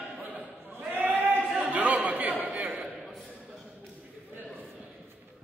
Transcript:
Jerome, aquí. Here.